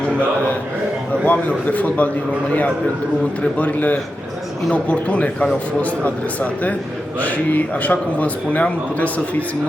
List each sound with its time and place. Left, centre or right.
1.2 s a man's voice: left
3.6 s a man's voice: left